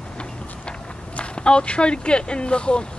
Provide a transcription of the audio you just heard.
I'll try to get in the hole.